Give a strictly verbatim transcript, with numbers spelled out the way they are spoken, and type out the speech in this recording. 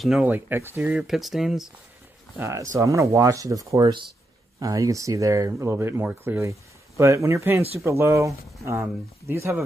No like exterior pit stains. Uh, so I'm gonna wash it, of course. Uh, you can see there a little bit more clearly. But when you're paying super low, um, these have a